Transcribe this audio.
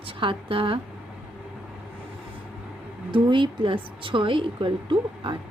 ছাতা 2 + 6 = 8।